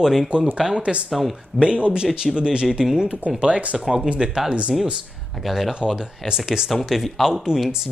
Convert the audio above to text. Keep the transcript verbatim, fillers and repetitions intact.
Porém, quando cai uma questão bem objetiva de jeito e muito complexa, com alguns detalhezinhos, a galera roda. Essa questão teve alto índice.